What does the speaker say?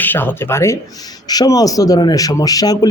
হতে পারে, সমস্ত ধরনের সমস্যাগুলি।